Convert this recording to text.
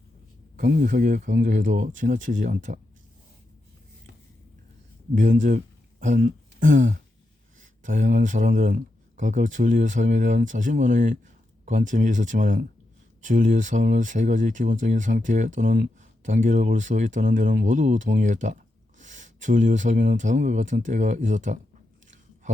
강력하게 강조해도 지나치지 않다. 면접한 다양한 사람들은 각각 줄리의 삶에 대한 자신만의 관점이 있었지만 줄리의 삶을 세 가지 기본적인 상태 또는 단계로 볼 수 있다는 데는 모두 동의했다. 줄리의 삶에는 다음과 같은 때가 있었다.